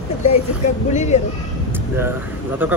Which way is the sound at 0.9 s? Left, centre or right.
Centre.